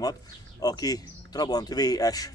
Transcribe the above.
Aki Trabant VS.